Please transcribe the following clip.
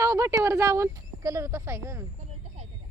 भट्टीवर जाऊन. कलर तसा आहे ग.